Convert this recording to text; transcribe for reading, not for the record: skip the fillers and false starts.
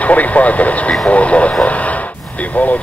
25 minutes before 1 o'clock. The Apollo.